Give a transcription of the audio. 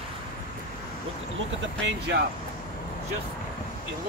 Look at the paint job. Just it